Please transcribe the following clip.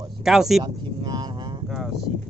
90 ตามทีมงานฮะ 90